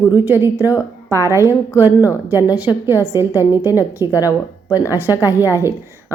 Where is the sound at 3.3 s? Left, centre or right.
Centre.